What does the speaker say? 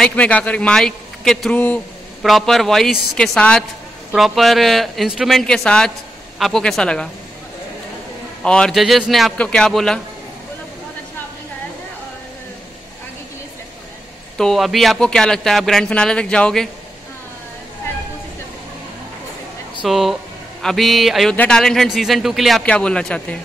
Mic में गाकर, mic के through proper voice के साथ, प्रॉपर इंस्ट्रूमेंट के साथ आपको कैसा लगा? और जजेस ने आपको क्या बोला? बोला बहुत अच्छा आपने गाया है और आगे के लिए सिलेक्ट हो गया है। तो अभी आपको क्या लगता है, आप ग्रैंड फिनाले तक जाओगे? शायद कोशिश कर सकते हैं, हो सकता है। अभी अयोध्या talent Hunt season 2 के लिए आप क्या बोलना चाहते हैं?